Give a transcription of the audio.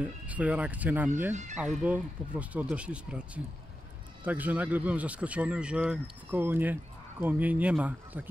Swoją reakcję na mnie, albo po prostu odeszli z pracy. Także nagle byłem zaskoczony, że koło mnie nie ma takich.